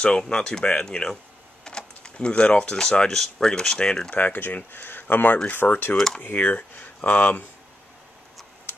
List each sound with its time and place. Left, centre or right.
0.0 s speech: centre
1.6 s a sound: centre
2.7 s speech: centre
4.1 s speech: left
5.6 s speech: left